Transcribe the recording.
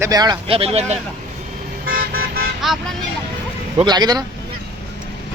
બે હાડા બે પેલી અંદર. આપણને. ભૂખ લાગી તને?